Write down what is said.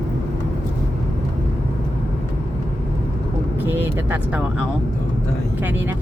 โอเค จะตัดต่อเอา ต่อได้ แค่นี้นะคะ.